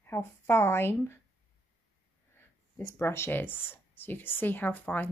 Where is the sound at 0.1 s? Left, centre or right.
Left.